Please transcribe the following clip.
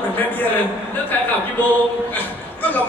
เหมือนแม่เบี้ยเลย เลิกขายข่าวกี่โมง ก็เรา